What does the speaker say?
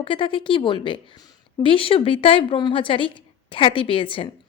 লোকে তাকে কি বলবে? ভীষ্ম বৃতায় ব্রহ্মচারী খ্যাতি পেয়েছেন।